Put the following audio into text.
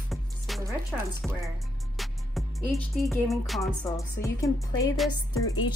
So the Retron Square HD gaming console. So you can play this through